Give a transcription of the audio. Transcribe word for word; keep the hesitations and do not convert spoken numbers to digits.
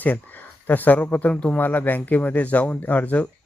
असेल तर सर्वप्रथम तुम्हाला बँकेमध्ये जाऊन अर्ज.